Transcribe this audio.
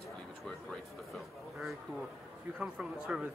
Which worked great for the film. Very cool. You come from sort of a